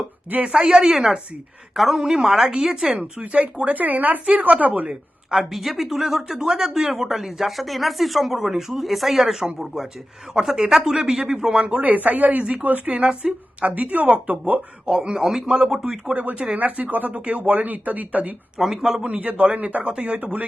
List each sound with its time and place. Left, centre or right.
0.4 s a man's voice: centre
1.7 s a woman's voice: centre
3.0 s speech: right
3.8 s speech: right
4.9 s speech: centre
5.5 s a man's voice: centre
11.6 s speech: right
12.9 s speech: right
13.6 s speech: right
14.8 s a man's voice: centre
16.6 s speech: right
18.6 s a man's voice: centre
19.2 s speech: right